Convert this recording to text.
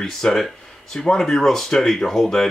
Reset it. So you want to be real steady to hold that